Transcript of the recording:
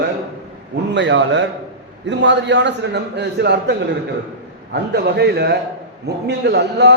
உண்மையாளர், இது மாதிரியான சில அர்த்தங்கள் இருக்கிறது. அந்த வகையில முஃமின்கள் அல்லாத.